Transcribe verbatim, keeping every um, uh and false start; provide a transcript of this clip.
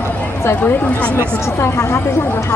Rồi bố tus ntxhais hluas kuv tsis txawj has hab twb yog yuav has.